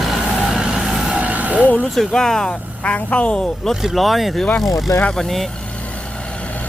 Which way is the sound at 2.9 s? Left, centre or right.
Left.